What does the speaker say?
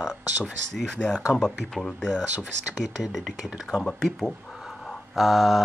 If they are Kamba people, they are sophisticated, educated Kamba people.